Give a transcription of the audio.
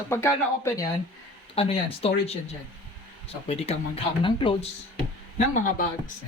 Pagka na-open yan, ano yan, storage yan dyan. So, pwede kang mag-hang ng clothes, ng mga bags.